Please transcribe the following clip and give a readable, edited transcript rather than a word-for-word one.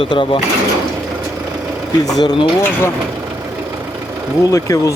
Треба під зерновоза, вулики.